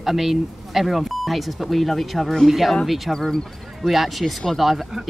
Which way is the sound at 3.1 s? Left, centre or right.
Centre.